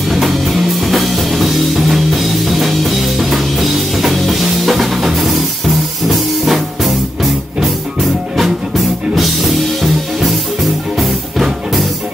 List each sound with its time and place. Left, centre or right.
0.1 s music: centre